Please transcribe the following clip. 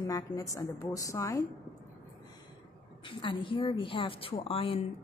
Magnets on the both sides. And here we have two iron.